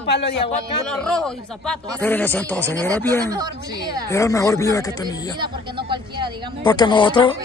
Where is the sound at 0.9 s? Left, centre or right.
Centre.